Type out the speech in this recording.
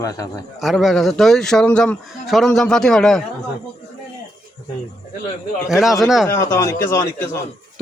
আরো বেশ আছে। তো এই সরঞ্জাম পাতি হডে? এডে আছে না?